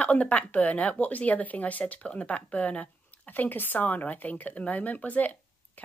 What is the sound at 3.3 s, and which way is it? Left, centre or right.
Speech, left.